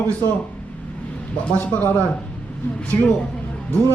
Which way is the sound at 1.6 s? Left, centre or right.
Left.